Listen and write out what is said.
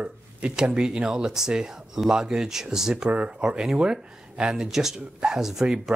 It can be, you know, let's say luggage, zipper, or anywhere, and it just has very